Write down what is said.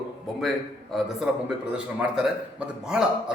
ಬೊಂಬೆ, ದಸರಾ ಬೊಂಬೆ ಪ್ರದರ್ಶನ ಮಾಡ್ತಾರೆ. ಮತ್ತು ಬಹಳ.